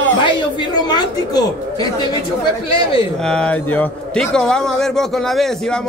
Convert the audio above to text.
Vaya, yo fui romántico. Este bicho fue plebe. Ay, Dios. Tico, vamos a ver vos con la B si vamos.